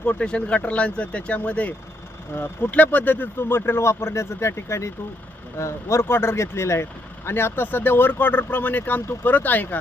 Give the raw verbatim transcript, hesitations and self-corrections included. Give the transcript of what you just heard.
Quotation gutter लाईनचं, त्याच्यामध्ये अ, कुठल्या पद्धतीचं तू मटेरियल वापरण्याचं त्या ठिकाणी तू वर्क ऑर्डर घेतलेलं आहे आणि आता सध्या वर्क ऑर्डरप्रमाणे काम तू करत आहे का?